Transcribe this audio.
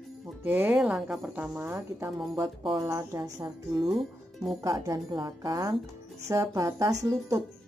Oke, langkah pertama kita membuat pola dasar dulu, muka dan belakang sebatas lutut.